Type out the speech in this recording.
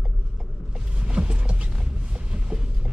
(no speech)